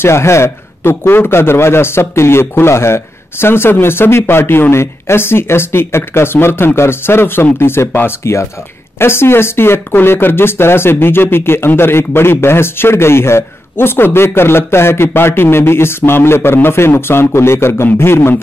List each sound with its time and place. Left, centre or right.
0.0 s speech: left